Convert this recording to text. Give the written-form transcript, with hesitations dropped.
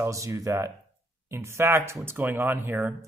Tells you that, in fact, what's going on here